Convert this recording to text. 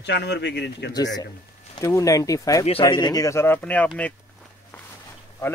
95 रुपए की रेंज के अंदर आइटम। 295। ये साड़ी देखिएगा सर, अपने आप में।